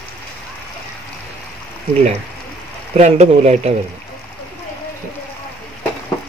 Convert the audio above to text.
ഇല്ലേ? രണ്ട് നൂലായിട്ടാണ് വരുന്നത്.